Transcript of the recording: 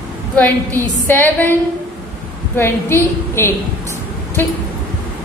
27, 28, ठीक।